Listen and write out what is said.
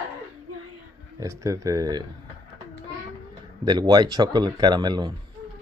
Este del White Chocolate Caramelo.